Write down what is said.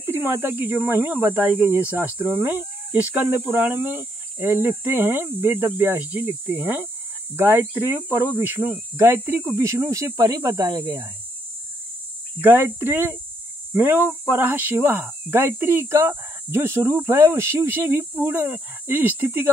गायत्री माता की जो महिमा बताई गई है शास्त्रों में, स्कंद पुराण में लिखते हैं, वेद व्यास जी लिखते हैं, गायत्री परो विष्णु, गायत्री को विष्णु से परे बताया गया है। गायत्री में परः शिव, गायत्री का जो स्वरूप है वो शिव से भी पूर्ण स्थिति का।